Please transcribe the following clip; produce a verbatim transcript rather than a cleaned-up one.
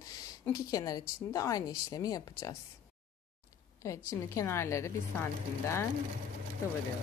İki kenar için de aynı işlemi yapacağız. Evet, şimdi kenarları bir santimden kıvırıyoruz.